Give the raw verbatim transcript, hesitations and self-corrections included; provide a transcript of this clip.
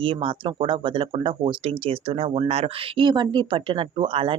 ఏ మాత్రం కూడా వదలకుండా హోస్టింగ్ చేస్తూనే ఉన్నారు. ఇవన్నీ పట్టినట్టు అలా.